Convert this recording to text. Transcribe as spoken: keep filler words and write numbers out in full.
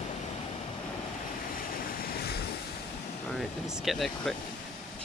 Alright, let's get there quick.